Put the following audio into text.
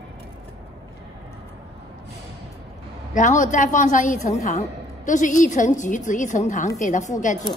然后再放上一层糖，都是一层橘子一层糖，给它覆盖住。